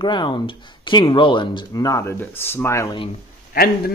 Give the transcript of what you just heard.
Ground. King Roland nodded, smiling. And